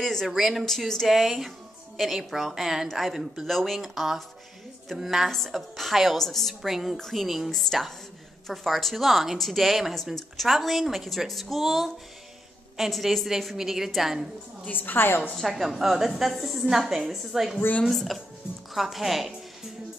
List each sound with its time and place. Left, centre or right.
0.0 s speech: centre
0.3 s speech: centre
0.7 s speech: centre
1.0 s a woman's voice: centre
3.4 s speech: centre
14.7 s a woman's voice: left
15.3 s a woman's voice: centre